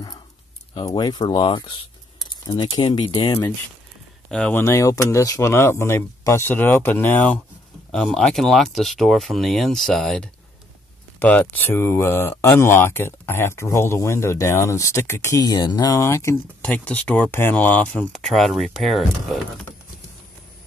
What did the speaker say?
Wafer locks, and they can be damaged. When they opened this one up, when they busted it open now, I can lock this door from the inside, but to unlock it, I have to roll the window down and stick a key in. Now, I can take this door panel off and try to repair it, but